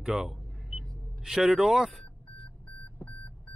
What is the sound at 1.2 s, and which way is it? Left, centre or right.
Speech, centre.